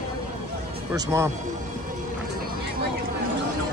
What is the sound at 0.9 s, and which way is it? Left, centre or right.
Speech, centre.